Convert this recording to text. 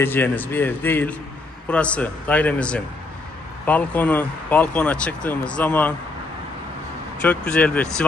Bir ev değil. Burası dairemizin balkonu. Balkona çıktığımız zaman çok güzel bir